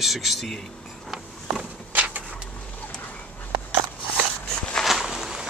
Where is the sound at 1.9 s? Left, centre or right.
Right.